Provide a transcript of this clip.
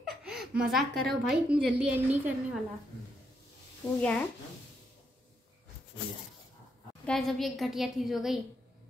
मजाक कर रहा हूँ भाई, इतनी जल्दी एंड नहीं करने वाला। हो गया है गाइस, अब ये घटिया चीज़ हो गई।